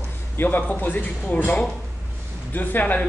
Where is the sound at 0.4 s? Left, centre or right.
Left.